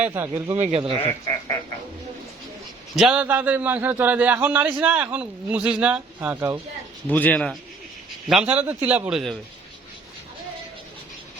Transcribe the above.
থাক, এরকমই গেদরা থাক। যা যা, তাড়াতাড়ি মাংসটা চড়াই দে। এখন নাড়িস না, এখন মুছিস না। হ্যাঁ, কাউ বুঝে না, গামছাটা তো তিলা পড়ে যাবে।